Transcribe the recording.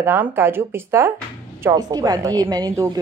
बादाम, काजू, पिस्ता चॉप। इसके बाद ये मैंने 2।